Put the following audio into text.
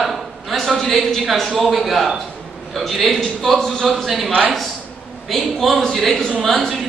Não é só o direito de cachorro e gato, é o direito de todos os outros animais, bem como os direitos humanos e os